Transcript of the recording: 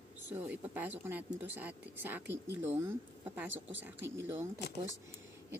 So, ipapasok natin to sa aking ilong. Papasok ko sa aking ilong. Tapos,